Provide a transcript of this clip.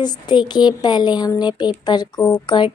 देखिए, पहले हमने पेपर को कट।